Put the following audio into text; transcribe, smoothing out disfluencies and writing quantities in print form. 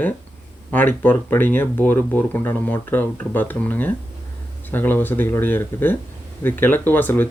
மாடிக்கு போகிறக்கு படிங்க, போருக்கு உண்டான மோட்ரு, அவுட்ரு பாத்ரூம்னுங்க சகல வசதிகளோடய இருக்குது. இது கிழக்கு வாசல்.